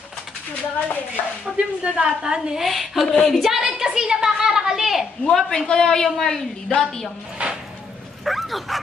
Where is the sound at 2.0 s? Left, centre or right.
Centre.